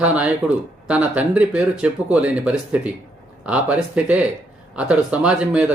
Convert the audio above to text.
నాయకుడు తన తండ్రి పేరు చెప్పుకోలేని పరిస్థితి. ఆ పరిస్థితే అతడు సమాజం మీద.